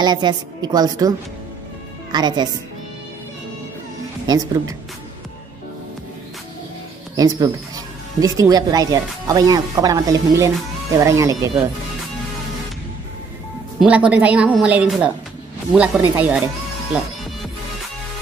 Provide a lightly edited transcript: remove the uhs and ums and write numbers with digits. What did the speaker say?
LHS equals to RHS. Hence proved. Hence proved. This thing we have to write here. अब यहाँ कपडामा त लेख्नु मिलेन, त्यही भएर यहाँ लेखिदिएको। मुला कोर्ने चाहियो मामु, म ल्याइदिन्छु ल। मुला कोर्ने चाहियो अरे ल।